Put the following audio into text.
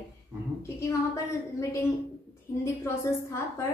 क्योंकि वहाँ पर मीटिंग हिंदी प्रोसेस था, पर।